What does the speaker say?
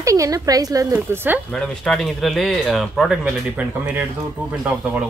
என்ன ப்ரைஸ்ல இருந்து இருக்கு sir? Madam, starting ಇದರಲ್ಲಿ ಪ್ರಾಡಕ್ಟ್ ಮೇಲೆ ಡಿಪೆಂಡ್. ಕಮ್ಮಿ ರೇಟ್ದು 2 ಪಿನ್ ಟಾಪ್ ತಗೊಳ್ಳೋ.